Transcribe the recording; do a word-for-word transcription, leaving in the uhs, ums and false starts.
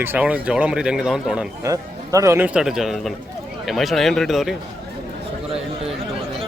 ಈಗ ಶ್ರಾವಣ ಜವಳ ಮರಿದು ಹೆಂಗಿದಾವ ಅಂತ ನೋಡೋಣ. ಹಾಂ, ತಡ್ರಿ, ಒಂದು ನಿಮಿಷ ತಡ್ರಿ. ಜ ಬನ್ನಿ. ಏ ಮಹೇಶಣ್ಣ, ಏನು ರೇಟ್ ಇದಾವೆ ರೀ? ಶುಕ್ರ ಎಂಟು, ಎಂಟೂವರೆ.